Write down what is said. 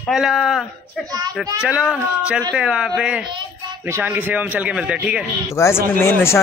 Hello, तो चलो चलते हैं वहाँ पे, निशान की सेवा में चल के मिलते हैं, ठीक है। तो गाइस अपने मेन निशान।